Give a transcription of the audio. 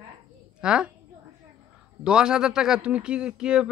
হ্যাঁ, 10,000 টাকা। তুমি কি কি?